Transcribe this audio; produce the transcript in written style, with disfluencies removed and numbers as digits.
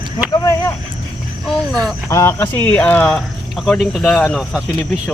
Huwag ka mahiya. Oo nga. Kasi according to the ano sa television.